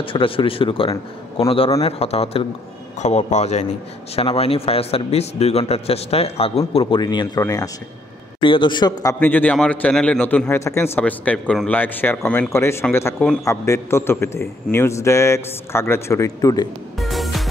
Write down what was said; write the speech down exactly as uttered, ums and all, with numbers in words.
ছোটাছুটি শুরু করেন। কোনো ধরনের হতাহতের খবর পাওয়া যায়নি। সেনাবাহিনী, ফায়ার সার্ভিস দুই ঘন্টার চেষ্টায় আগুন পুরোপুরি নিয়ন্ত্রণে আসে। প্রিয় দর্শক, আপনি যদি আমার চ্যানেলে নতুন হয়ে থাকেন সাবস্ক্রাইব করুন, like, share, comment করে সঙ্গে থাকুন আপডেট তথ্য পেতে। News desk, Khagrachari today.